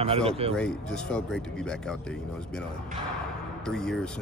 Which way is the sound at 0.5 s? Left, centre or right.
Centre.